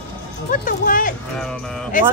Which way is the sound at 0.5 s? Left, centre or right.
Left.